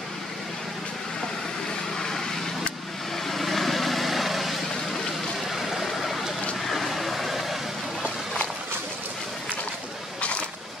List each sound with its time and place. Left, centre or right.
2.0 s vehicle: centre
3.3 s vehicle: centre
5.5 s a sound: centre
6.6 s vehicle: centre